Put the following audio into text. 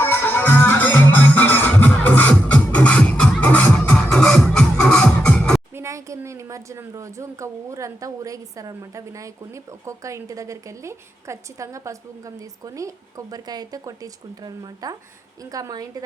వినాయకుడిని నిమజ్జనం రోజు ఇంకా ఊరంతా ఊరేగిస్తారనమాట వినాయకుడిని. ఒక్కొక్క ఇంటి దగ్గరికి వెళ్ళి ఖచ్చితంగా పసుపు కుంకుమ తీసుకొని కొబ్బరికాయ అయితే కొట్టించుకుంటారనమాట. ఇంకా మా ఇంటి.